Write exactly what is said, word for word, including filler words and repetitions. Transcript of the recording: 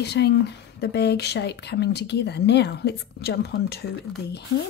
Getting the bag shape coming together. Now let's jump onto the hand.